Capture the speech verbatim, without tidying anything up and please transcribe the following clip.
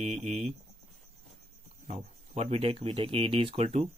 E. Now what we take, we take A D is equal to.